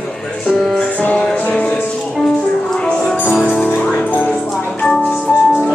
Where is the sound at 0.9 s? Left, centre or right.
Left.